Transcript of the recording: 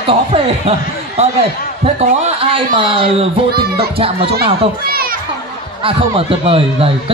Có phê. Ok, thế có ai mà vô tình động chạm vào chỗ nào không? À không mà tuyệt vời. Rồi.